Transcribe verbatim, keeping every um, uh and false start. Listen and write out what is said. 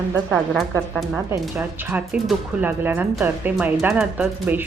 साजरा करताना त्यांच्या छातीत दुखू लागल्यानंतर ते मैदानातच बेशुद्ध.